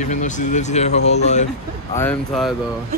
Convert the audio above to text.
Even though she lives here her whole life. I am Thai though.